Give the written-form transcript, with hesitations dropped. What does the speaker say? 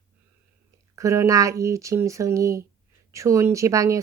그러나 이 짐승이 추운 지방에